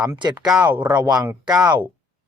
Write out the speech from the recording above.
379 ระวัง 9